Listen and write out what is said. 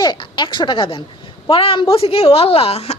100 টাকা দেন। পরে আমি বলছি কি, ও আল্লাহ,